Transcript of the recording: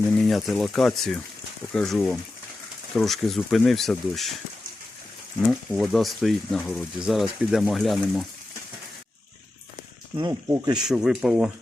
Не міняти локацію, покажу вам. Трошки зупинився дощ. Ну, вода стоїть на городі. Зараз підемо глянемо. Ну, поки що випало.